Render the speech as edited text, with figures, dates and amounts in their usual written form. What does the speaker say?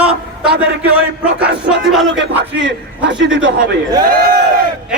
তাদেরকে ওই প্রকাশ্য দিবালোকে ফাঁসি দিতে হবে।